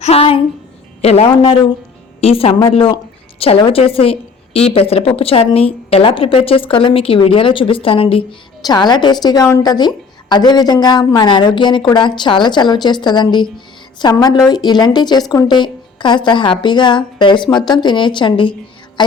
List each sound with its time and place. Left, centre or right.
0.0 s a woman's voice: left